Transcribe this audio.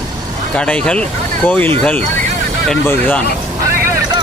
கடைகள், கோயில்கள் என்பதுதான்.